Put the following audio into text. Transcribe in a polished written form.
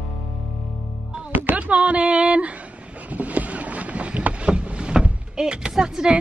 Good morning. It's Saturday.